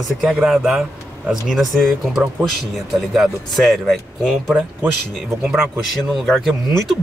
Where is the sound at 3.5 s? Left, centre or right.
Centre.